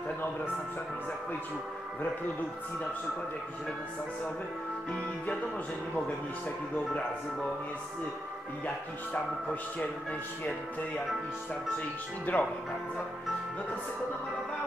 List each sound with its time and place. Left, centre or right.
8.6 s speech: centre
12.3 s speech: left